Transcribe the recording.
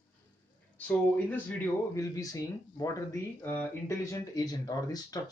So in this video, we'll be seeing what are the intelligent agent or the structure.